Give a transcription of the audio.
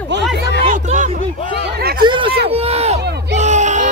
Vai, Samuel, toma! Tira, Samuel!